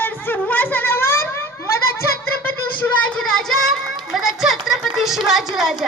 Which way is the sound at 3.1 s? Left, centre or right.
Centre.